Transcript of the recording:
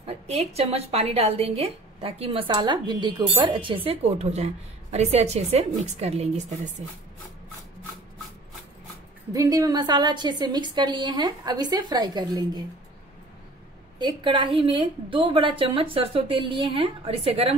और 1 चम्मच पानी डाल देंगे ताकि मसाला भिंडी के ऊपर अच्छे से कोट हो जाए और इसे अच्छे से मिक्स कर लेंगे इस तरह से। भिंडी में मसाला अच्छे से मिक्स कर लिए हैं। अब इसे फ्राई कर लेंगे। एक कढ़ाई में 2 बड़ा चम्मच सरसों तेल लिए हैं और इसे गरम।